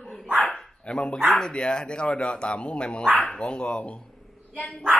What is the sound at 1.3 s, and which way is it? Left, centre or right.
Speech, centre.